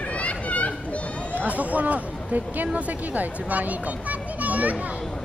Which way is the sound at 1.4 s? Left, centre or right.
Right.